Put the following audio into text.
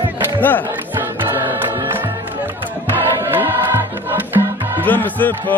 Nzambe sepa.